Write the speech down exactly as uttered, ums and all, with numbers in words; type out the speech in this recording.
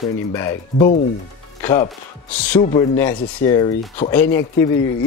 Training bag. Boom, cup. Super necessary for any activity.